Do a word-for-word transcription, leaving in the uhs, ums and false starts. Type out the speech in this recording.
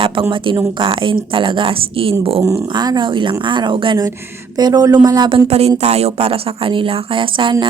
Pang matinong kain talaga, as in buong araw, ilang araw, ganun. Pero lumalaban pa rin tayo para sa kanila. Kaya sana.